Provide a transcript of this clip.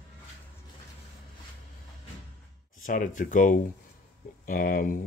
Decided to go